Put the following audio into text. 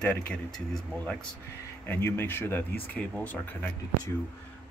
Dedicated to these Molex, and you make sure that these cables are connected to